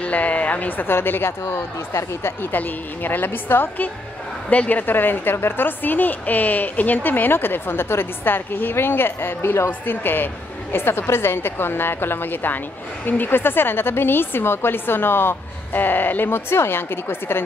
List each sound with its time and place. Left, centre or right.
0.0 s a woman's voice: left
1.4 s speech: left
2.5 s a woman's voice: left